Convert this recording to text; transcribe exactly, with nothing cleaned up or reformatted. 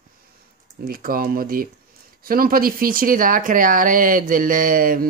Di comodi. Sono un po' difficili da creare delle.